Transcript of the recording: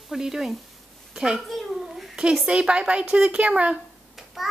What are you doing? Okay. Okay, say bye-bye to the camera.